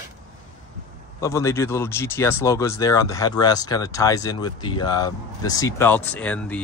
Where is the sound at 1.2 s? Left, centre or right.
Centre.